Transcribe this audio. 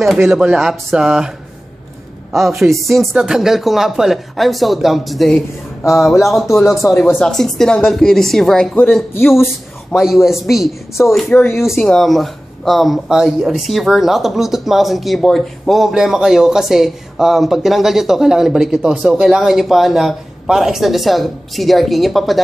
Available na apps sa actually, since natanggal ko nga pala, I'm so dumb today. Wala akong tulog, sorry wasak. Since tinanggal ko yung receiver, I couldn't use my USB. So, if you're using a receiver, not a Bluetooth mouse and keyboard, mamroblema kayo kasi pag tinanggal nyo to, kailangan ibalik nyo to. So, kailangan nyo pa na para extend sa CD-R King, yung.